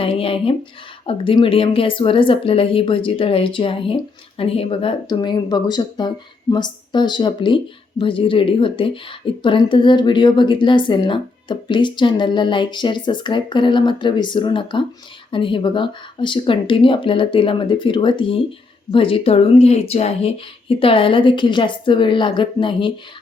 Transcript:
नाही आहे. अगदी मीडियम गॅसवरच आपल्याला ही भजी तळायची आहे. आणि हे बघा, तुम्ही बघू शकता, मस्त अशी आपली भजी रेडी होते. इथपर्यंत जर व्हिडिओ बघितला असेल ना, तर प्लीज चॅनलला like, share, subscribe करायला मात्र विसरू नका. आणि हे बघा, अशी कंटिन्यू आपल्याला तेलामध्ये फिरवत ही भजी तळून घ्यायची आहे. ही तळायला देखील जास्त वेळ लागत नाही.